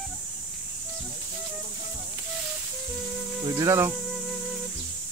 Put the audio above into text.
Pwede na, no?